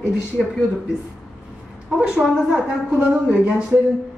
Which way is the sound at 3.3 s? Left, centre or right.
Centre.